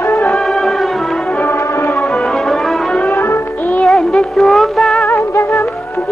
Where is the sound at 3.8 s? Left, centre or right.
Centre.